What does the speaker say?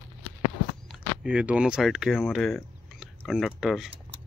ये दोनों साइड के हमारे कंडक्टर।